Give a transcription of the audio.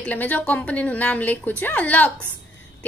એટલે મેં જો કંપનીનું નામ લખ્યું છે લક્સ.